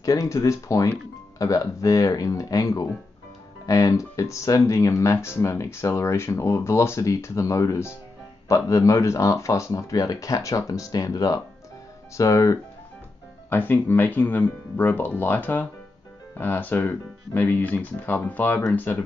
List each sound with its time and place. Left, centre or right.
0.0 s speech: left
12.2 s speech: left
13.5 s speech: left